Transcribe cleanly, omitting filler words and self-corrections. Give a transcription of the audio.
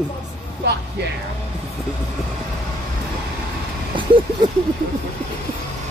Fuck yeah.